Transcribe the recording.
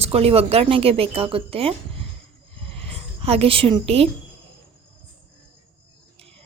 ಒಗ್ಗರಣೆಗೆ ಬೇಕಾಗುತ್ತೆ. ಹಾಗೆ ಶುಂಠಿ.